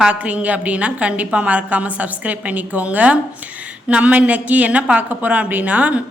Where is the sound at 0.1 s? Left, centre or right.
Right.